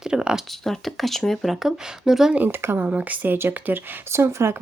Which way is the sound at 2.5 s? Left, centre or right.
Right.